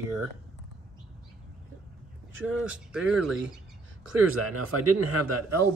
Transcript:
Here, just barely clears that. Now, if I didn't have that L